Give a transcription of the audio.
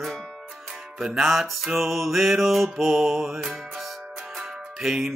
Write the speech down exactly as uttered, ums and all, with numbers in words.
But not so little boys. Pain.